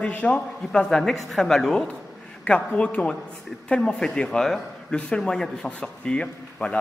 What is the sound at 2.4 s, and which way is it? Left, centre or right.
A man's voice, centre.